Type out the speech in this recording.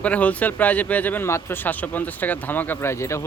একবারে হোলসেল প্রাইজে পেয়ে যাবেন মাত্র 750 টাকা ধামাকা প্রাইজে। এটা।